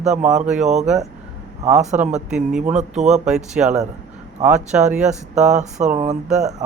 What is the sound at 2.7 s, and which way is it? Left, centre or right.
Speech, right.